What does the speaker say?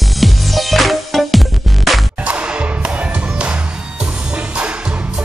(no speech)